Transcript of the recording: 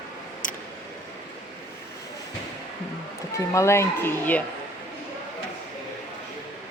Такий маленький є.